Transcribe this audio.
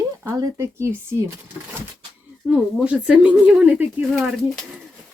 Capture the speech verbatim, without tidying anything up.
Але такі всі. Ну, може, це мені вони такі гарні.